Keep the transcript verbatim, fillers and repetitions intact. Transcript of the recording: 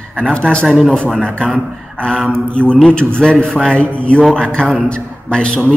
And after signing up for an account, um, you will need to verify your account by submitting.